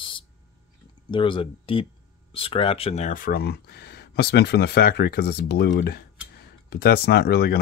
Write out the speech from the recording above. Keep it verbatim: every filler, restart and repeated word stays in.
There was a deep scratch in there from, must have been from the factory because it's blued, but that's not really gonna